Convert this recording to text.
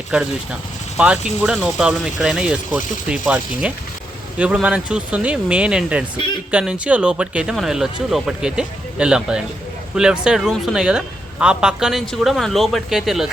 ఎక్కడ చూసినా. పార్కింగ్ కూడా నో ప్రాబ్లం, ఎక్కడైనా చేసుకోవచ్చు, ఫ్రీ పార్కింగే. ఇప్పుడు మనం చూస్తుంది మెయిన్ ఎంట్రన్స్. ఇక్కడ నుంచి లోపలికి అయితే మనం వెళ్ళొచ్చు. లోపలికి అయితే వెళ్దాం పదండి. ఇప్పుడు left side rooms ఉన్నాయి కదా, ఆ పక్క నుంచి కూడా మనం లోపలికి అయితే వెళ్ళొచ్చు.